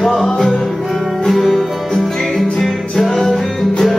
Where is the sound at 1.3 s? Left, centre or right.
Centre.